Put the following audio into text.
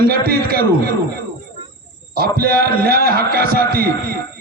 संघटित करून आपल्या न्याय हक्कासाठी.